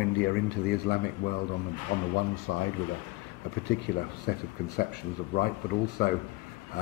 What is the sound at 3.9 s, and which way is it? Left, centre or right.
A man's voice, centre.